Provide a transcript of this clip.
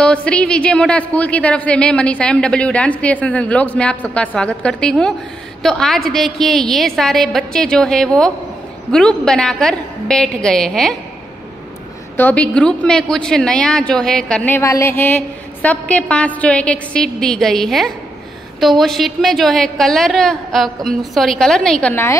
तो श्री विजय मोटा स्कूल की तरफ से मैं Manisha MW dance creations and vlogs में आप सबका स्वागत करती हूँ। तो आज देखिए ये सारे बच्चे जो है वो ग्रुप बनाकर बैठ गए हैं। तो अभी ग्रुप में कुछ नया जो है करने वाले हैं। सबके पास जो एक एक शीट दी गई है, तो वो शीट में जो है कलर नहीं करना है।